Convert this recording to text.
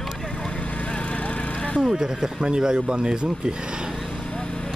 Hú, gyerekek, mennyivel jobban nézünk ki.